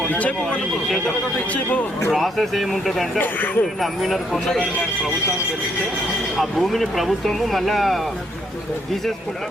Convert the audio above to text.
Process ఏముంటుందంటే, అమ్మినారు కొన్నారని మన ప్రభుత్వానికి తెలిస్తే ఆ భూమిని ప్రభుత్వము మళ్ళా తీసేసుకుంటారు.